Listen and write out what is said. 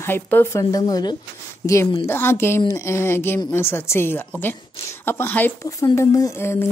Hyper front എന്നൊരു ഗെയിമുണ്ട്. ആ game search ചെയ്യുക. ഓക്കെ, അപ്പോൾ ഹൈപ്പർ ഫ്രണ്ട് എന്ന്.